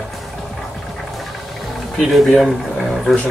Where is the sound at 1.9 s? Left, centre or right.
Centre.